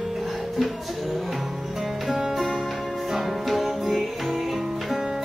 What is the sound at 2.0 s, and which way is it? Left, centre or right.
Music, centre.